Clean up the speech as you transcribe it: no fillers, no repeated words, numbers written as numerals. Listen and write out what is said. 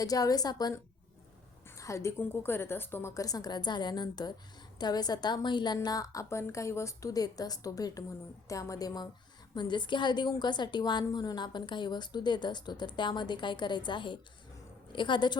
ज्यावेळेस आपण हळदी कुंकू करत असतो मकर संक्रांत झाल्यानंतर, त्यावेळेस आता महिलांना आपण काही वस्तू देत असतो भेट म्हणून. त्यामध्ये मग म्हणजेच की हळदी कुंकासाठी वाण म्हणून आपण काही वस्तू देत असतो. तर त्यामध्ये काय करायचं आहे, एखादं.